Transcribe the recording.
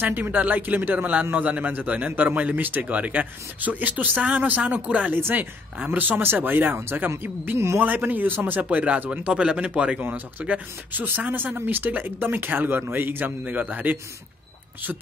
सेन्टिमिटरलाई किलोमिटरमा लान नजान्ने मान्छे त होइन नि, तर मैले मिस्टेक गरेँ क्या। सो यस्तो सानो सानो कुराले चाहिँ हाम्रो समस्या भइरहेको हुन्छ क्या। बिङ मलाई पनि यो समस्या परिरहेको छ भने तपाईँलाई पनि परेको हुनसक्छ क्या। सो सानो सानो मिस्टेकलाई एकदमै ख्याल गर्नु है इक्जाम दिँदै गर्दाखेरि। सो।